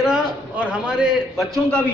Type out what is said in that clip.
और हमारे बच्चों का भी।